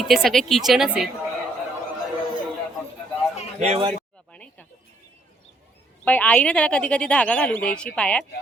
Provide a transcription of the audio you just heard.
इथे सगळे किचनच आहे बाबा, नाही का? पण आईने त्याला कधी कधी धागा घालून द्यायची पायात.